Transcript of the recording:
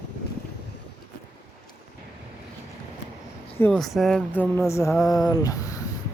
কি অবস্থা, একদম নাজেহাল।